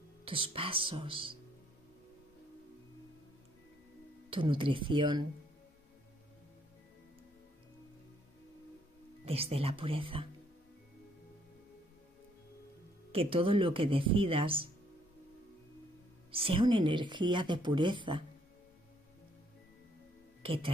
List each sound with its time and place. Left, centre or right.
0.2 s speech: centre
4.3 s a woman's voice: centre
9.2 s speech: right
13.1 s speech: centre
16.3 s a woman's voice: centre
20.4 s speech: centre